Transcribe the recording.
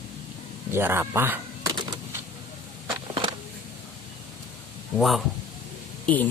Jerapah. Wow, ini.